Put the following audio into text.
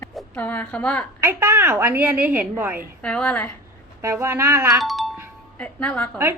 ต่อมาคำว่า ไอ้เต้า อันนี้เห็นบ่อย แปลว่าอะไร แปลว่าน่ารัก เอ๊ะน่ารักเหรอ เอ้ย